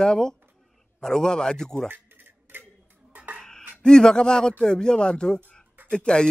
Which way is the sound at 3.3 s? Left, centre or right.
Centre.